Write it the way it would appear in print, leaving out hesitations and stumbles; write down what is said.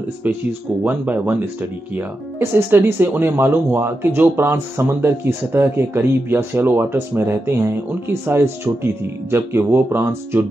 Species को one by one study किया। इस स्टडी से उन्हें मालूम हुआ कि जो प्रॉन्स समंदर की सतह के करीब या शैलो वाटर्स में रहते हैं उनकी साइज छोटी थी, जबकि वो प्रॉन्स जो